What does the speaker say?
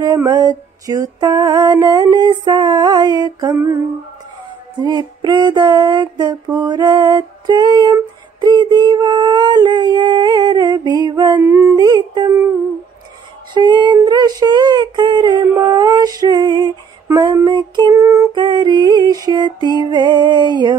अच्युताननसायकं विप्रदग्धपुरत्रयं त्रिदिवालयैरभिवन्दितं श्रीन्द्रशेखरमाश्रये मम किं करिष्यति वैयम्।